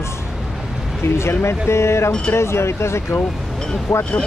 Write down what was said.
Que inicialmente era un 3 y ahorita se quedó un 4.